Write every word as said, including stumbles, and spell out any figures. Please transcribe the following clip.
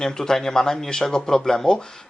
Tutaj nie ma najmniejszego problemu.